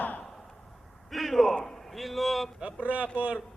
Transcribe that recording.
Вільно! Вільно! На прапор!